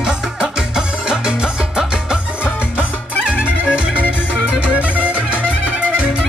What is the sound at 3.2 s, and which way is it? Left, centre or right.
Music, right.